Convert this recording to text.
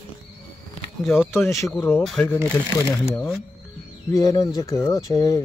이제 어떤 식으로 발근이 될 거냐 하면, 위에는 이제 그 제일